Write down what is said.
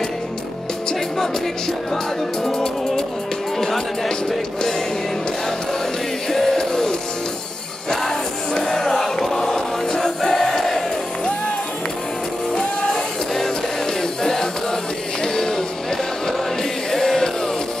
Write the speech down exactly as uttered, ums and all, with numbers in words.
Take my picture by the pool, 'cause I'm the next big thing in Beverly Hills. That's where I want to be. Living in Beverly Hills, Beverly Hills.